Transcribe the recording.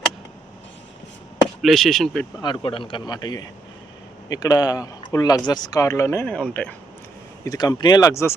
Play station పెట్టి ఆడుకోవడానికి అనమాట. ఇవి ఇక్కడ ఫుల్ లగ్జర్స్ కార్లోనే ఉంటాయి. ఇది కంపెనీ లగ్జర్స్.